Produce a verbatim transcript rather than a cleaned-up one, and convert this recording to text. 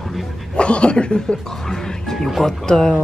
軽い。よかったよ。